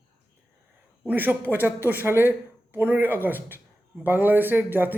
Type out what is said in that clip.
1975 সালে 15ই আগস্ট বাংলাদেশের জাতীয়।